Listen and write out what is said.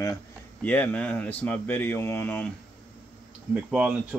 Man. Yeah, man, this is my video on McFarlane.